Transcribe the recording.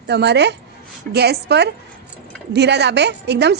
તમારે ગેસ પર ધીરા તાપે એકદમ.